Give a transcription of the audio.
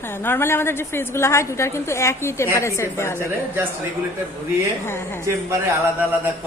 হ্যাঁ, নরমালি আমাদের যে ফ্রিজগুলো হয় দুটার কিন্তু একই টেম্পারেচার দেওয়া লাগে, জাস্ট রেগুলেটর ঘুরিয়ে চেম্বারে আলাদা আলাদা।